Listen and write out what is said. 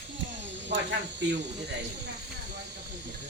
พ่อช่างปิวที่ไหน